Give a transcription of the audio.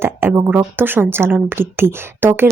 এবং রক্ত সঞ্চালন বৃদ্ধি, ত্বকের।